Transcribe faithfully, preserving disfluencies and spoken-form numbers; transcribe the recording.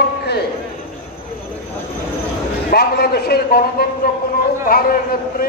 লক্ষ্যে বাংলাদেশের গণতন্ত্র পুনরুদ্ধারের নেতৃত্ব।